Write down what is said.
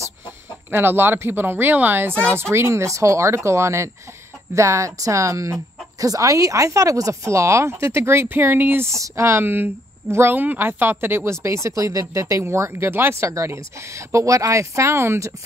And a lot of people don't realize, and I was reading this whole article on it, that because I thought it was a flaw that the Great Pyrenees roam. I thought that it was basically that they weren't good livestock guardians. But what I found